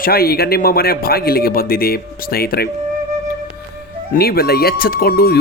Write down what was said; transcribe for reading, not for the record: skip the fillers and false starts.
ಈಗ ನಿಮ್ಮ ಮನೆ ಬಾಗಿಲಿಗೆ ಬಂದಿದೆ ಸ್ನೇಹಿತರೆ. ನೀವೆಲ್ಲ ಎಚ್ಚೆತ್ಕೊಂಡು.